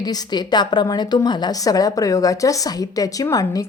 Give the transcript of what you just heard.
दिसते त्याप्रमाणे तुम्हाला सगळ्या प्रयोगाच्या साहित्याची मांडणी.